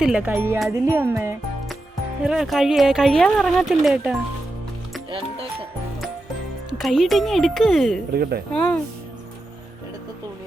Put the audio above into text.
ഇല്ല, കഴിയാതില്ലേ അമ്മേ? കഴിയാതെ ഇറങ്ങത്തില്ല ഏട്ടാ. കൈയിട്ടിഞ്ഞ എടുക്ക്. എടുക്കട്ടെ? ആ. എടുത്ത് തുണി.